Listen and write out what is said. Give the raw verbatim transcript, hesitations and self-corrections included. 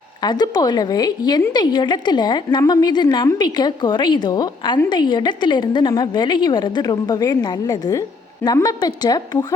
அது போலவே எந்த இடத்துல நம்ம மீது நம்பிக்கை குறையுதோ அந்த இடத்துல இருந்து நம்ம விலகி வர்றது ரொம்பவே நல்லது. நம்ம பெற்ற புகழ்.